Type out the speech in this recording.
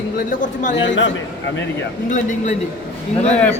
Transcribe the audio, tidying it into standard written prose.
ഇംഗ്ലണ്ടിലെ കുറച്ച് Malayalees. America. England.